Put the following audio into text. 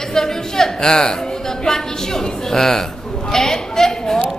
Resolution to the plant issue. And therefore,